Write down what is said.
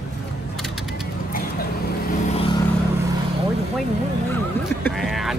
Ôi đừng quay nữa, đừng quay nữa. Mẹ anh.